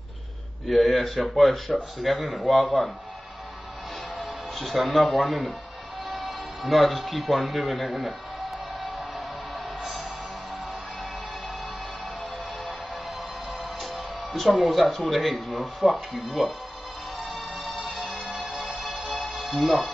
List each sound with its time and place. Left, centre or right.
0.7 s speech: centre
4.6 s speech: centre
9.8 s music: centre
13.5 s music: centre
14.7 s speech: centre
17.2 s bagpipes: centre
18.8 s music: centre